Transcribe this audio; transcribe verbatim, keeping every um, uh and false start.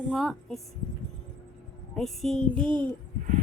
Nga, ay, ay sili.